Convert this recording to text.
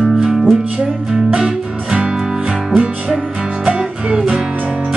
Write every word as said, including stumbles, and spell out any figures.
We chant, we chant.